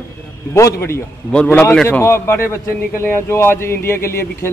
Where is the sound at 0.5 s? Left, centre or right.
Left.